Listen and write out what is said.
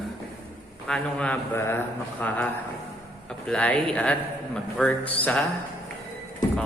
Paano nga ba maka-apply at mag-work sa